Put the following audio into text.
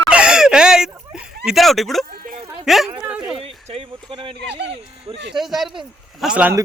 ఏ, ఇద్దరు అవుట్ ఇప్పుడు. ఏ? అసలు అందుకు.